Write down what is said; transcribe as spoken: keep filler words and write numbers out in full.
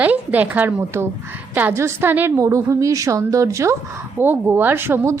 দেখার মতো। রাজস্থানের মরুভূমির সৌন্দর্য ও গোয়ার সমুদ্র।